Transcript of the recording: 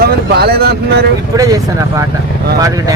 మంది బాగాలేదు అంటున్నారు. ఇప్పుడే చేశాను ఆ పాట. పాటకు.